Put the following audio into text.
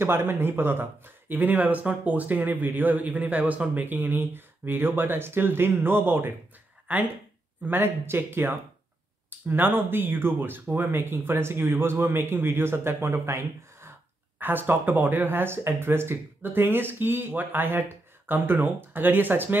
के बारे में नहीं पता था। Even if I was not posting any video, even if I was not making any video, but I still didn't know about it. And मैंने check किया, none of the YouTubers who were making, forensic YouTubers who were making videos at that point of time has talked about it or has addressed it. The thing is कि what I had come to know, अगर ये सच में